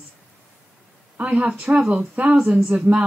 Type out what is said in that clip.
I have traveled thousands of